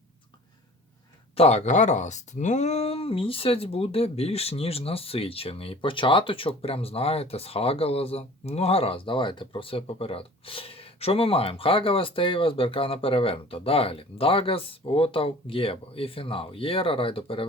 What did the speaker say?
Так, гаразд. Ну, місяць буде більш ніж насичений. Початочок, прям, знаєте, з Хагалаза. Ну, гаразд, давайте про все по порядку. Що ми маємо? Хагалаз, Тейвас, Беркана перевернута. Далі. Дагас, Отав, Гебо. І фінал. Єра, Райдо перевернута.